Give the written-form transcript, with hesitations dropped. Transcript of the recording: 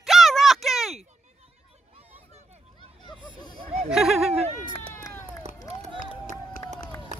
Go, Rocky!